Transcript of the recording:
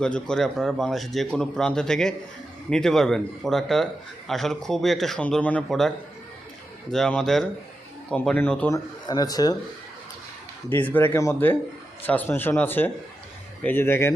যোগাযোগ করে আপনারা বাংলাদেশের যে কোনো প্রান্ত থেকে নিতে পারবেন। প্রোডাক্টটা আসলে খুবই একটা সুন্দর মানের প্রোডাক্ট, যা আমাদের কোম্পানি নতুন এনেছে। ডিস্ক ব্রেকের মধ্যে সাসপেনশন আছে, এই যে দেখেন।